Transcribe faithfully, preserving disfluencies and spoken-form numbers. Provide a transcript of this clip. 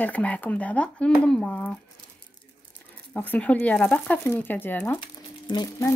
نشارك معكم دابا المضمه. Donc سمحوا لي راه باقا في الميكا ديالها، mais ما.